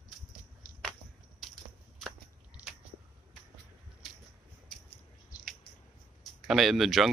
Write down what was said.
Kind of in the jungle.